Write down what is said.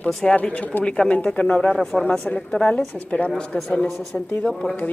Pues se ha dicho públicamente que no habrá reformas electorales, esperamos que sea en ese sentido, porque